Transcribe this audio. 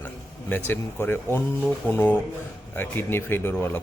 না, ম্যাচিং করে অন্য কোনো কিডনি ফেলিওরওয়ালা।